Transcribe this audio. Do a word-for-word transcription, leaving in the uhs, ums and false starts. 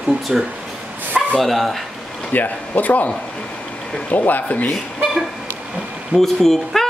Poopser. But uh, yeah, what's wrong? Don't laugh at me. Moose poop.